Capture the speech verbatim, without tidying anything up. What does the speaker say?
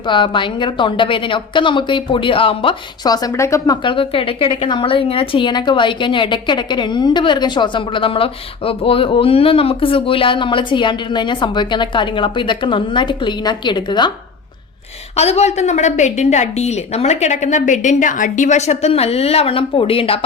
ഭയങ്കര തൊണ്ടവേദന ഒക്കെ നമുക്ക് ഈ പൊടി ആകുമ്പോൾ ശ്വാസം വിടൊക്കെ മക്കൾക്കൊക്കെ ഇടയ്ക്കിടയ്ക്ക് നമ്മൾ ഇങ്ങനെ ചെയ്യാനൊക്കെ വൈകഴിഞ്ഞാൽ ഇടയ്ക്കിടയ്ക്ക് രണ്ടുപേർക്കും ശ്വാസം മുട്ടൽ. നമ്മൾ ഒന്ന് നമുക്ക് സുഖമില്ലാതെ നമ്മൾ ചെയ്യാണ്ടിരുന്നു കഴിഞ്ഞാൽ സംഭവിക്കുന്ന കാര്യങ്ങൾ. അപ്പോൾ ഇതൊക്കെ നന്നായിട്ട് ക്ലീനാക്കി എടുക്കുക. അതുപോലെ തന്നെ നമ്മുടെ ബെഡിന്റെ അടിയിൽ, നമ്മൾ കിടക്കുന്ന ബെഡിന്റെ അടിവശത്ത് നല്ലവണ്ണം പൊടിയുണ്ട്. അപ്പൊ.